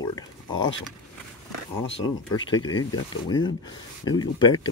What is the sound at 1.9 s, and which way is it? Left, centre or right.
Speech, left.